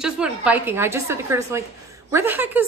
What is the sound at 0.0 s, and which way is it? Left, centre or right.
A woman's voice, centre.